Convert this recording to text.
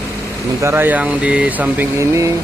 Sementara yang di samping ini